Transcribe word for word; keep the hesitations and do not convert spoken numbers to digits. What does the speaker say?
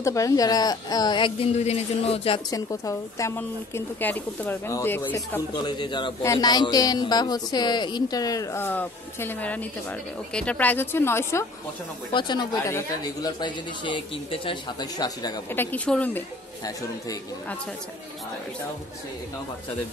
করতে পারেন যারা একদিন দুই দিনের জন্য যাচ্ছেন কোথাও, তেমন কিন্তু ক্যারি করতে পারবেন দুই এক সেট কাপড়। কলেজে যারা হ্যাঁ, নাইন টেন বা হচ্ছে ইন্টারের ছেলেমেয়েরা নিতে পারবে। ওকে, এটার প্রাইস হচ্ছে নয়শো পঁচানব্বই টাকা। এটা রেগুলার প্রাইস যদি সে কিনতে চায় সাতাইশশো আশি টাকা পড়বে। এটা কি শোরুমে? হ্যাঁ, শোরুম থেকে কিনবে। আচ্ছা আচ্ছা। আর এটা হচ্ছে, এটাও বাচ্চাদের।